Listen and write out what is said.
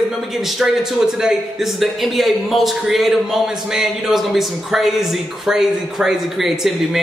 Man, we're getting straight into it today. This is the NBA most creative moments, man. You know it's gonna be some crazy, crazy, crazy creativity, man.